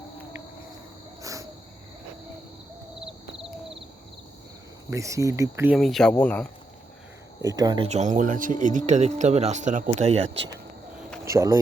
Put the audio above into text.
বেশি ডিপলি আমি যাব না, এটা একটা জঙ্গল আছে, এদিকটা দেখতে হবে রাস্তাটা কোথায় যাচ্ছে। চলো।